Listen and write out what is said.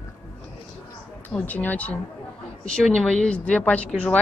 Очень-очень. Еще у него есть две пачки жвачки.